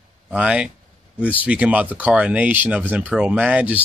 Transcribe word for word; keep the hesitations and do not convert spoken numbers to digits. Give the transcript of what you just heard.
All right? We were speaking about the coronation of His Imperial Majesty.